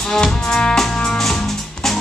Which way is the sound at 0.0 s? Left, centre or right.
Centre.